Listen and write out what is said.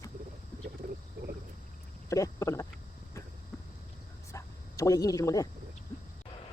저게 저거에 2mm 주는 건데.